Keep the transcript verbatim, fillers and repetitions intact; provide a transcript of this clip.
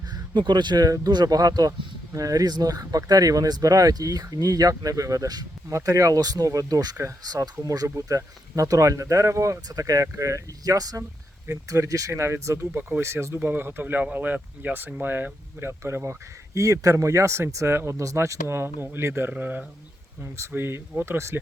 Ну, коротше, дуже багато е, різних бактерій вони збирають і їх ніяк не виведеш. Матеріал основи дошки садху може бути натуральне дерево, це таке як е, ясен. Він твердіший навіть за дуба, колись я з дуба виготовляв, але ясень має ряд переваг. І термоясень — це однозначно, ну, лідер е, в своїй отраслі.